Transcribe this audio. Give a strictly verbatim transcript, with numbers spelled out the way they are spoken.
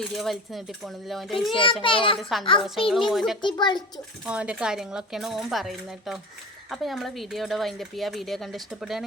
Video വലിച്ചു നീട്ടി പോണില്ല. ഓന്റെ വിശേഷങ്ങളും ഓന്റെ സന്തോഷങ്ങളും ഓന്റെ കുത്തി പൊളിച്ചു. ഓന്റെ കാര്യങ്ങളൊക്കെയാണ് ഓൻ പറയുന്നത് കേട്ടോ. അപ്പോൾ നമ്മളെ വീഡിയോ ഇവിടെ വൈൻഡപ്പ് ചെയ്യുക. വീഡിയോ കണ്ട് ഇഷ്ടപ്പെടുകയാണെങ്കിൽ.